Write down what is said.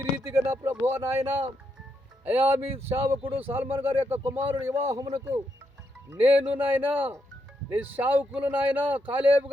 రీతిగా నా ప్రభువా నాయన, అయా మీ సేవకుడు సాల్మన్ గారి యొక్క కుమారుడు వివాహమునకు నేను నాయన నీ సేవకులు నాయన కాలేబు.